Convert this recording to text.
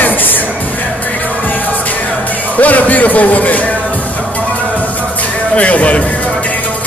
What a beautiful woman. There you go, buddy.